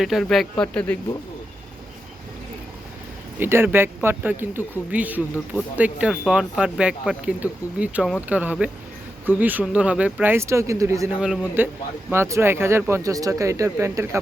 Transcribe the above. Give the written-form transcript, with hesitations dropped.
এটার ব্যাক পার্টটা দেখব। এটার ব্যাক পার্টটা কিন্তু খুবই সুন্দর। প্রত্যেকটার front part, back part কিন্তু খুবই চমৎকার হবে, খুবই সুন্দর হবে। প্রাইসটাও কিন্তু রিজনেবলের মধ্যে, মাত্র 1050 টাকা। এটার প্যান্টের।